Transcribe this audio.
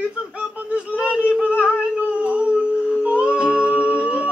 Need some help on this Lenny for the high note.